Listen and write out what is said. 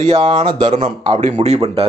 சரியான தருணம் அப்படி முடிவு பண்ணிட்டாரு.